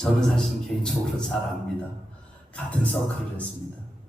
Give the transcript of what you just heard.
저는 사실 개인적으로 잘 압니다. 같은 서클을 했습니다.